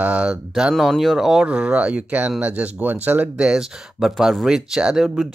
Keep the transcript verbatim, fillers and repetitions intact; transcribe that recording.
Done on your order, uh, you can uh, just go and select this. But for rich, uh, they would be